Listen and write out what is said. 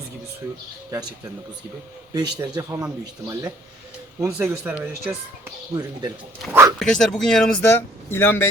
Buz gibi suyu, gerçekten de buz gibi. 5 derece falan büyük ihtimalle. Onu size göstermeye çalışacağız. Buyurun gidelim. Arkadaşlar, bugün yanımızda İlhan Bey.